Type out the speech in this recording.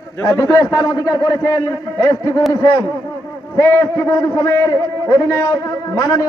দ্বিতীয় স্থান অধিকার করেছেন এসটি গুরুদিসম। সেই এসটি গুরুদিসমের অধিনায়ক মাননীয়।